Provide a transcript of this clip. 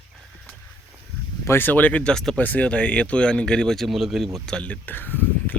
पैशावाल्याकडे जास्त पैसे येतोय आणि गरिबाचे मुलं गरीब होत चाललेत.